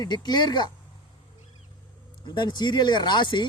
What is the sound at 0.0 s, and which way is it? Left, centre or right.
Speech, left.